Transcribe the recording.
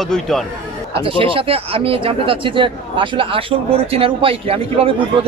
2 ton. আচ্ছা, সেই সাথে আমি জানতে চাচ্ছি যে আসলে আসল গরু চেনার উপায় কি, আমি কিভাবে বুঝবো?